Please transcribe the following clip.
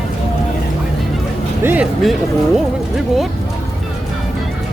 นี่มี โอ้โห พี่พุทธ